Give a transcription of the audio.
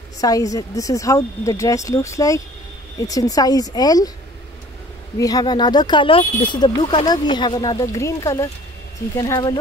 Size, this is how the dress looks like. It's in size L. We have another color. This is the blue color. We have another green color. So you can have a look.